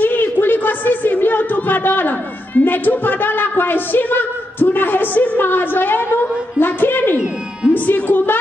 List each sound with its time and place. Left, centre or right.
0.0 s a sound: left
1.2 s a man's voice: left
7.7 s music: left